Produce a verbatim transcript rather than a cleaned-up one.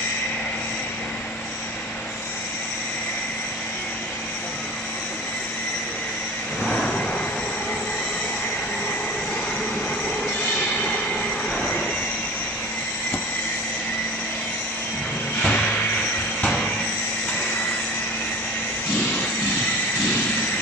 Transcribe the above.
(no speech)